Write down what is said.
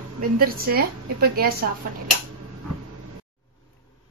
வெந்துருச்சு. இப்போ case of பண்ணிடலாம்.